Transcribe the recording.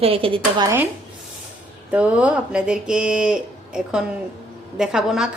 রেখে দিতে পারেন। তো আপনাদেরকে এখন দেখাবো না।